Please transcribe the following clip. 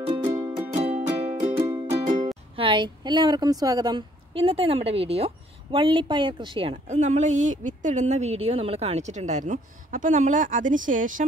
Hi, എല്ലാവർക്കും സ്വാഗതം. ഇന്നത്തെ നമ്മുടെ വീഡിയോ വള്ളിപ്പയർ കൃഷിയാണ്. അത് നമ്മൾ ഈ വിത്തിടുന്ന വീഡിയോ നമ്മൾ കാണിച്ചിട്ടുണ്ടായിരുന്നു. അപ്പോൾ നമ്മൾ അതിന് ശേഷം